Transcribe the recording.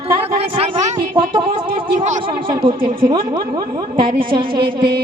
তারপরে সেই মেয়েটি কত কষ্টে কিভাবে সংসার করছেন শুনুন। তার সঙ্গে।